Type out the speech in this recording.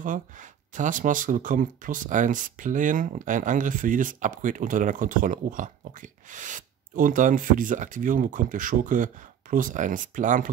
Taskmaster bekommt plus 1 Playen und einen Angriff für jedes Upgrade unter deiner Kontrolle. Oha, okay. Und dann für diese Aktivierung bekommt der Schurke plus 1 Plan, plus